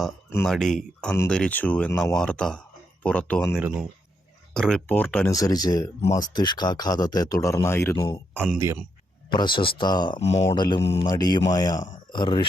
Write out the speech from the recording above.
നടി അന്തരിച്ചു എന്ന വാർത്ത പുറത്തു വന്നിരുന്നു. റിപ്പോർട്ടനുസരിച്ച് മസ്തിഷ്കാഘാതത്തെ തുടർന്നായിരുന്നു അന്ത്യം. പ്രശസ്ത മോഡലും നടിയുമായ.